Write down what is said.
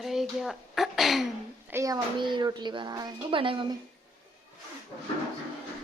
રહી ગયા. અહીંયા મમ્મી રોટલી બનાવે. શું બનાવી મમ્મી?